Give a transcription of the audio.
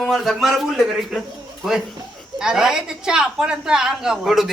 मला जगमारा बोलले का रे इकडं होय? अरे ते चहा पडन तुझ्या अंगावर. पडू दे.